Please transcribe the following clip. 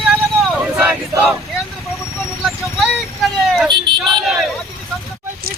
కేంద్ర ప్రభుత్వం నిర్లక్ష్యం వైఖరి. ఆర్టీసీ సంస్థపై.